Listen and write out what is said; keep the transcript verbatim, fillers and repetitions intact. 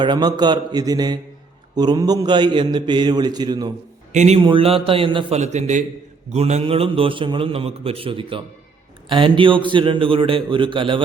പഴമക്കാർ ഇതിനെ ഉറുമ്പുങ്കായ് എന്ന് പേര് വിളിച്ചിരുന്നു. ഇനി മുള്ളാത്ത എന്ന ഫലത്തിന്റെ ഗുണങ്ങളും ദോഷങ്ങളും നമുക്ക് പരിശോധിക്കാം. ആന്റി ഓക്സിഡന്റുകളുടെ ഒരു കലവറ.